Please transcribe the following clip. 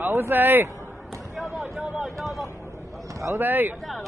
94，94。